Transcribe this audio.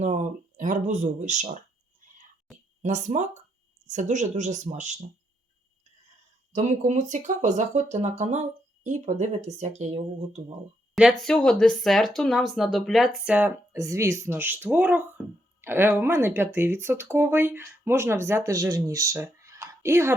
Гарбузовий шар. На смак це дуже-дуже смачно. Тому, кому цікаво, заходьте на канал і подивитесь, як я його готувала. Для цього десерту нам знадобляться, звісно ж, творог. У мене 5%, можна взяти жирніше. І